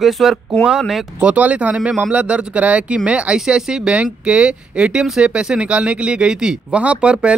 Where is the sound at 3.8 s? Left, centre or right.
Right.